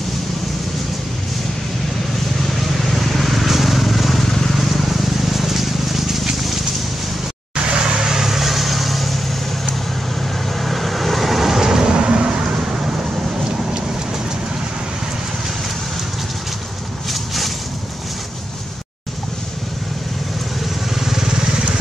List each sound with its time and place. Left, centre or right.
2.9 s vehicle: centre
4.6 s a sound: centre
7.5 s vehicle: right; by 9.2 s centre
10.6 s vehicle: centre
11.9 s vehicle: right
20.9 s vehicle: centre